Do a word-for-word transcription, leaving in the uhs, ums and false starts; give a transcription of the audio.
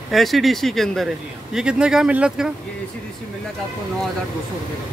ए C D C के अंदर है। ये कितने का है मिल्लत का? ये ए C D C मिल्लत आपको नौ हज़ार दो सौ रुपये का।